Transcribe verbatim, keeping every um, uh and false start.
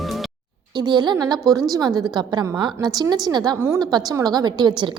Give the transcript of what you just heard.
இது எல்லாம் நல்லா பொரிஞ்சு வந்ததுக்கப்புறமா நான் சின்ன சின்னதாக மூணு பச்சை மிளகா வெட்டி வச்சுருக்கேன்.